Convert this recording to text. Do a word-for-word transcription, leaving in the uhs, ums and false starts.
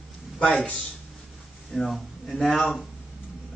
Bikes, you know, and now.